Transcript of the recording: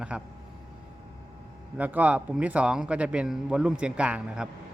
นะครับ แล้วก็ปุ่มที่ 2 ก็จะเป็น volume เสียงกลางนะครับ